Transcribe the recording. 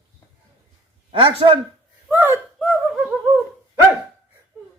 Action. এই।